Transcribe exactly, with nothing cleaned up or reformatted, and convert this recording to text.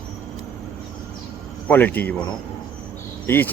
Quality ပေါ့နော်ဒီ။